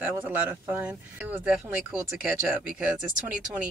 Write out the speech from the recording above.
That was a lot of fun. It was definitely cool to catch up because it's 2020.